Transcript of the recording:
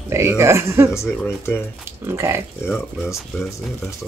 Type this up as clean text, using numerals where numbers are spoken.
There you go. That's it right there. Okay. Yep, that's it. That's the